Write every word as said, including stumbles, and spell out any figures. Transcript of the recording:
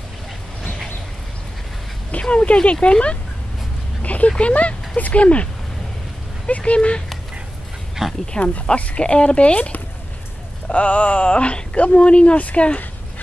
Come on, we go get Grandma. Go get Grandma. Where's Grandma? Where's Grandma? Here comes Oscar out of bed. Oh, good morning, Oscar.